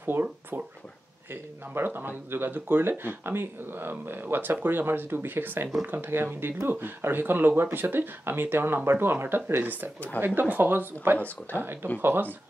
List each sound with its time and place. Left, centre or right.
0.0 s speech: right